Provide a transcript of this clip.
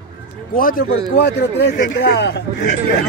4x4, 3 entradas.